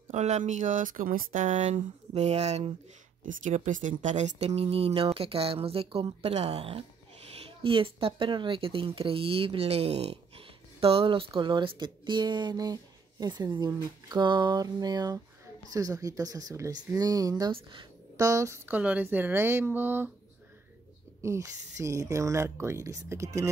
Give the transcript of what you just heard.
Hola amigos, ¿cómo están? Vean, les quiero presentar a este menino que acabamos de comprar. Y está pero requete increíble. Todos los colores que tiene. Es el de unicornio, sus ojitos azules lindos, todos los colores de rainbow. Y sí, de un arco iris. Aquí tiene.